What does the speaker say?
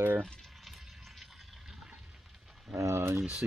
There. You see.